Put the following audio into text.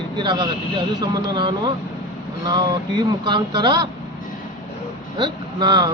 ಕಿರಿಕಿರಿ ಆಗಾಕತ್ತೈತಿ. ಅದ್ರ ಸಂಬಂಧ ನಾವು ಟಿವಿ ಮುಖಾಂತರ ನಾ.